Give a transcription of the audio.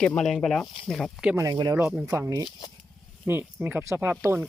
ก็บแมลงไปแล้วนี่ครับเก็บแมลงไปแล้วรอบหนึ่งฝั่งนี้ นี่ครับสภาพต้น